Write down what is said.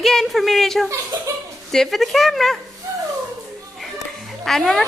Again for me, Rachel. Do it for the camera. And one more.